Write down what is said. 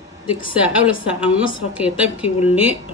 ديك الساعة ولا ساعة ونص راه كيطيب كيولي.